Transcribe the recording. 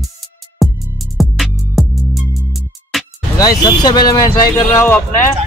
Guys सबसे पहले मैं ट्राई कर रहा हूँ अपने।